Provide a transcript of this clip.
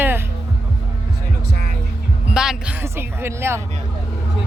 อ ชื่อลูกชาย บ้านก็สิขึ้นแล้ว ชื่อ